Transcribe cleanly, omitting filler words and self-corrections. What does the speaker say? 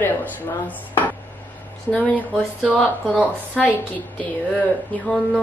レーをします。ちなみに保湿はこのサイキっていう日本の